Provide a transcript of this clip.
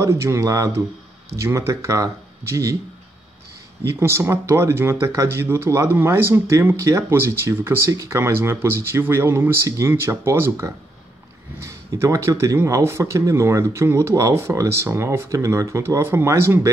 De um lado de 1 até k de i, e com somatório de 1 até k de i do outro lado, mais um termo que é positivo, que eu sei que k mais 1 é positivo e é o número seguinte após o k. Então aqui eu teria um alfa que é menor do que um outro alfa, olha só, um alfa que é menor que um outro alfa, mais um